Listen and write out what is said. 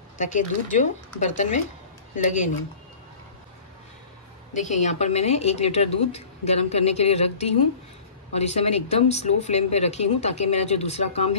ताकि दूध जो बर्तन में लगे नहीं। देखिए यहाँ पर मैंने 1 लीटर दूध गर्म करने के लिए रख दी हूँ और इसे मैंने एकदम स्लो फ्लेम पे रखी हूँ ताकि मेरा जो दूसरा काम है।